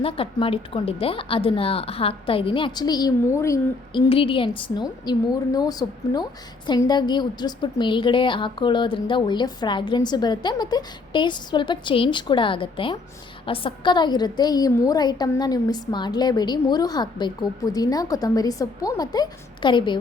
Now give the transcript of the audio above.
Cut ಮಾಡಿ ಇಟ್ಕೊಂಡಿದ್ದೆ, ಅದನ್ನು ಹಾಕ್ತಾಯಿದ್ದೀನಿ. ಆ್ಯಕ್ಚುಲಿ ಈ ಮೂರು ಇಂಗ್ರೀಡಿಯೆಂಟ್ಸ್ನು, ಈ ಮೂರನ್ನೂ ಸೊಪ್ಪನ್ನು ಸಣ್ಣದಾಗಿ ಉದುರಿಸ್ಬಿಟ್ಟು ಮೇಲ್ಗಡೆ ಹಾಕೊಳ್ಳೋದ್ರಿಂದ ಒಳ್ಳೆ ಫ್ರ್ಯಾಗ್ರೆನ್ಸು ಬರುತ್ತೆ ಮತ್ತು ಟೇಸ್ಟ್ ಸ್ವಲ್ಪ ಚೇಂಜ್ ಕೂಡ ಆಗುತ್ತೆ. ಸಕ್ಕತ್ತಾಗಿರುತ್ತೆ. ಈ ಮೂರು ಐಟಮ್ನ ನೀವು ಮಿಸ್ ಮಾಡಲೇಬೇಡಿ. ಮೂರು ಹಾಕಬೇಕು, ಪುದೀನ, ಕೊತ್ತಂಬರಿ ಸೊಪ್ಪು ಮತ್ತು ಕರಿಬೇವು.